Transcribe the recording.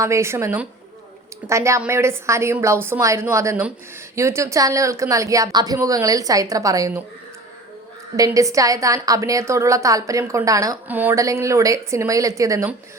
വേഷമെന്നും തന്റെ അമ്മയുടെ സാരിയും ബ്ലൗസുമായിരുന്നു അതെന്നും യൂട്യൂബ് ചാനലുകൾക്ക് നൽകിയ അഭിമുഖങ്ങളിൽ ചൈത്ര പറയുന്നു. ഡെന്റിസ്റ്റായ താൻ അഭിനയത്തോടുള്ള താല്പര്യം കൊണ്ടാണ് മോഡലിംഗിലൂടെ സിനിമയിലെത്തിയതെന്നും.